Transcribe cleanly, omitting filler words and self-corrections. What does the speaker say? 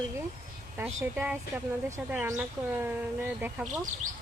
মুরগি। তা সেটা আজকে আপনাদের সাথে রান্না করে দেখাবো।